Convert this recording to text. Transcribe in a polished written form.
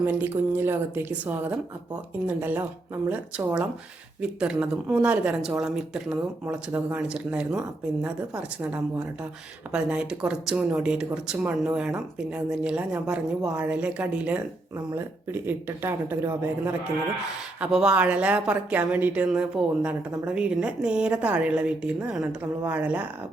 എന്റെ കുഞ്ഞു ലോകത്തേക്ക് സ്വാഗതം. അപ്പോൾ ഇന്നുണ്ടല്ലോ നമ്മൾ ചോളം വിത്തിറണതും മൂന്നാല് തരം ചോളം വിത്തിറണതും മുളച്ചതൊക്കെ കാണിച്ചിട്ടുണ്ടായിരുന്നു. അപ്പോൾ ഇന്നത് പറിച്ച് നടാൻ പോകാൻ കേട്ടോ. അപ്പോൾ അതിനായിട്ട് കുറച്ച് മുന്നോടിയായിട്ട് കുറച്ച് മണ്ണ് വേണം. പിന്നെ അത് തന്നെയല്ല, ഞാൻ പറഞ്ഞു വാഴയിലൊക്കെ അടിയിൽ നമ്മൾ ഇട്ടിട്ടാണ് കേട്ടോ ഗ്രോ ബാഗ് നിറയ്ക്കുന്നത്. അപ്പോൾ വാഴല പറിക്കാൻ വേണ്ടിയിട്ട് ഇന്ന് പോകുന്നതാണ് കേട്ടോ. നമ്മുടെ വീടിന്റെ നേരെ താഴെയുള്ള വീട്ടിൽ നിന്നാണ് കേട്ടോ നമ്മൾ വാഴല.